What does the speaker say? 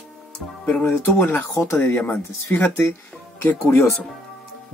Pero me detuvo en la J de diamantes. Fíjate qué curioso.